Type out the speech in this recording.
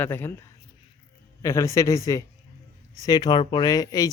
দেখেন এখানে সেট হয়েছে। সেট হওয়ার পরে এই।